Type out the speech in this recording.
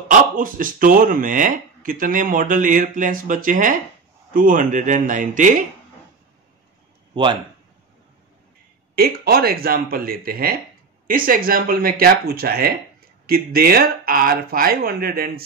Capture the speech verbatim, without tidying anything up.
अब उस स्टोर में कितने मॉडल एयरप्लेन्स बचे हैं? Two hundred ninety one. एक और एग्जाम्पल लेते हैं। इस एग्जाम्पल में क्या पूछा है कि there are five hundred.